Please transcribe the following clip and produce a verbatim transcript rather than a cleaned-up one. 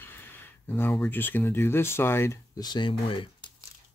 And now we're just gonna do this side the same way.